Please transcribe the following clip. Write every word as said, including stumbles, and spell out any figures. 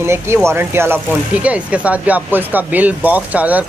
महीने की वारंटी वाला फ़ोन, ठीक है। इसके साथ भी आपको इसका bill, box, charger.